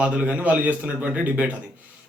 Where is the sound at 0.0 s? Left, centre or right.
Right.